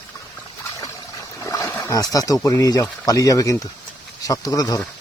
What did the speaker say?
আস্তে আস্তে উপরে নিয়ে যাও, পালিয়ে যাবে কিন্তু, শক্ত করে ধরো।